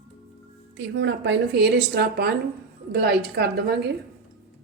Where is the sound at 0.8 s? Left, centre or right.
Right.